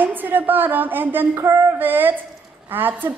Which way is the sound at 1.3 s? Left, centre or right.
Right.